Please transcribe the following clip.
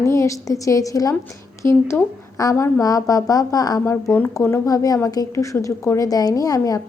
আসতে চেয়েছিলাম, কিন্তু আমার মা বাবা বা আমার বোন কোনোভাবে আমাকে একটু সুযোগ করে দেয়নি। আমি।